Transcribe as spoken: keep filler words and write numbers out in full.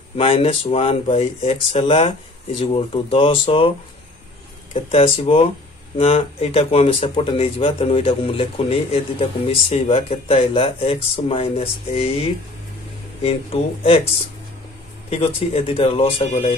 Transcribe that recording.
Minus one by X ହେଲା is equal to ଦଶ। କେତେ ଆସିବ ନା, ଏଇଟାକୁ ଆମେ ସେପଟେ ନେଇଯିବା, ତେଣୁ ଏଇଟାକୁ ମୁଁ ଲେଖୁନି। ଏ ଦୁଇଟାକୁ ମିଶେଇବା, କେତେ ଆଇଲା? X minus eight into x। ଠିକ ଅଛି, ଏ ଦୁଇଟାର ଲସାଗୁ ହେଲା।